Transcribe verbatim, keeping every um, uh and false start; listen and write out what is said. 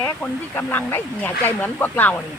คนที่กำลังได้เหี่ยใจเหมือนพวกเรานี่